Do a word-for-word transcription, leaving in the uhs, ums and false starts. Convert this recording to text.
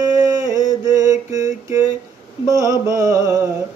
देख के बाबा।